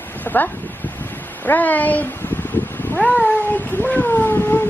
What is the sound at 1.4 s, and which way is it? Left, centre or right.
Cat, left.